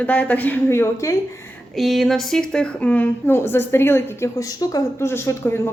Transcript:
Виглядає так, ніби і окей. І на всіх тих ну, застарілих якихось штуках дуже швидко.